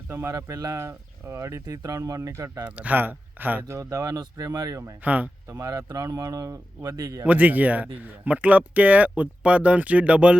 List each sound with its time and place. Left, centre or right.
0.3 s speech: right
0.8 s speech: right
2.6 s speech: right
3.8 s speech: right
5.0 s speech: right
5.5 s speech: right
7.3 s speech: right